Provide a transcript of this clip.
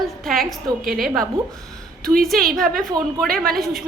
Thanks তোকে রে বাবু, তুই যে এইভাবে ফোন করে মানে।